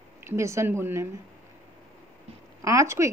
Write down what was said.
बेसन भूनने में। आँच को।